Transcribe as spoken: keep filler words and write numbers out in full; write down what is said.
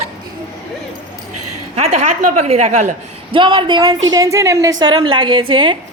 હા, તો હાથમાં પકડી રાખ. હાલો, જો અમારા દેવાંશી બેન છે ને, એમને શરમ લાગે છે.